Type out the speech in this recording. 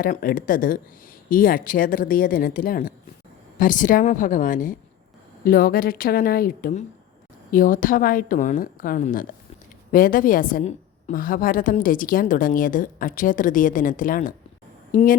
എടുത്തത് ഈ അക്ഷയതൃതീയ ദിനത്തിലാണ്. പരശുരാമ ഭഗവാനെ ലോകരക്ഷകനായിട്ടും യോദ്ധാവായിട്ടുമാണ് കാണുന്നത്. വേദവ്യാസൻ മഹാഭാരതം രചിക്കാൻ തുടങ്ങിയത് അക്ഷയതൃതീയ ദിനത്തിലാണ്. ഇങ്ങനെ.